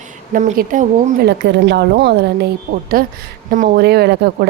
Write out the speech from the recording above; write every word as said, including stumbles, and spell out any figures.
நம்மக்கிட்ட ஓம் விளக்கு இருந்தாலும் அதில் நெய் போட்டு நம்ம ஒரே விளக்கை கூட.